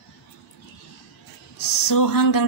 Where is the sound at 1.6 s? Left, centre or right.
Left.